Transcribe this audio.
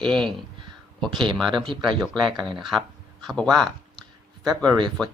เองโอเค มาเริ่มที่ประโยคแรกกันเลยนะครับ เขาบอกว่า February